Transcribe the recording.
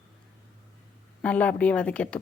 நல்லா அப்படியே வதக்கி எடுத்து.